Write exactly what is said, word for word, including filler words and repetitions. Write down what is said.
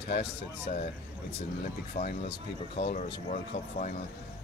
Test. It's uh, it's an Olympic final, as people call it, or it's a World Cup final.